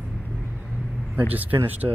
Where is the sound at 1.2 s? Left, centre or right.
Right.